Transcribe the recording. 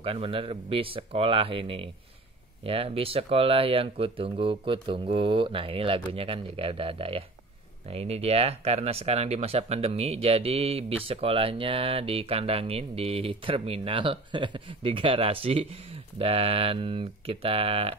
Kan bener, bis sekolah ini. Ya, bis sekolah yang kutunggu, kutunggu. Nah, ini lagunya kan juga udah ada ya. Nah, ini dia, karena sekarang di masa pandemi, jadi bis sekolahnya dikandangin di terminal, di garasi, dan kita